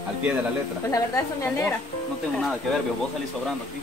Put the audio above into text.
Al pie de la letra. Pues la verdad eso me alegra. No tengo nada que ver, viejo. Vos salís sobrando aquí.